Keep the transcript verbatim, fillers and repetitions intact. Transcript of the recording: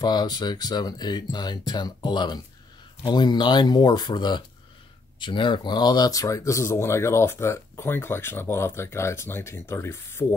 Five, six, seven, eight, nine, ten, eleven. Only nine more for the generic one. Oh, that's right. This is the one I got off that coin collection I bought off that guy. It's nineteen thirty-four.